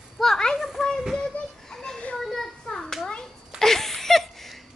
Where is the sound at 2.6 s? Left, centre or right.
Centre.